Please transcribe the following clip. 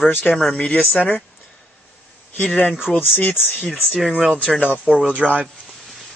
Reverse camera and media center. Heated and cooled seats, heated steering wheel, and turned off four-wheel drive.